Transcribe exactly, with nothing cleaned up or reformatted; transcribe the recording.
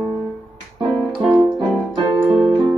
(no speech)